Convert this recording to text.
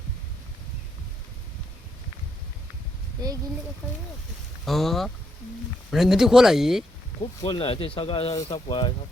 ते गेले का सगळे? हा, म्हणजे नदी खोल आहे. खूप खोल नाही ते सगळं.